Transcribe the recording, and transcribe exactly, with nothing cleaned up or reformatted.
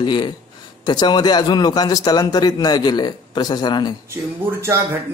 आहे, त्याच्यामध्ये अजून लोकांचे स्थलांतरित नाही केले प्रशासनाने. चेंबूरच्या घटने.